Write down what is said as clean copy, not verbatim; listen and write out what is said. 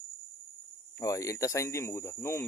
Olha, ele tá saindo de muda. No